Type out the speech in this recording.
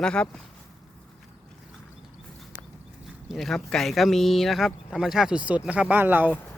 นะครับ นี่นะครับ ไก่ก็มีนะครับ ธรรมชาติสุดๆนะครับ บ้านเรา